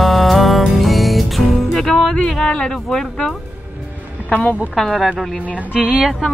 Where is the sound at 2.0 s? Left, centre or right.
Left.